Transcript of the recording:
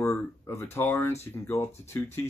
Of a tolerance, you can go up to 2